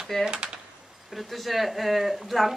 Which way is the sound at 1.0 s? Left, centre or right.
Centre.